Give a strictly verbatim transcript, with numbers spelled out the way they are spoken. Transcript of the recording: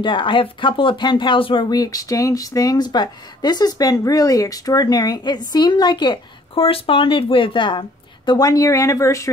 Uh, I have a couple of pen pals where we exchange things, but this has been really extraordinary. It seemed like it corresponded with uh, the one-year anniversary.